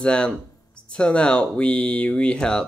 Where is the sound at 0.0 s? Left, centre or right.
Centre.